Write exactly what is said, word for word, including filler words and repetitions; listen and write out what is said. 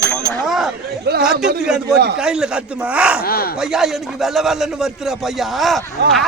போனா கட்டுறதுக்கு அந்த போட்டு கையில கத்துமா பையா, எனக்கு வெள்ளை வெள்ளன்னு வருத்துற பையா.